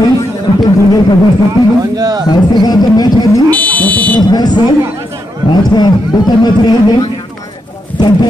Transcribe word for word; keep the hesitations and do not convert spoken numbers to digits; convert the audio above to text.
Junior का और इसके बाद जब मैच होगी तो प्लस मैच आज का दूसरा मैच रहेगा। चैंपियन।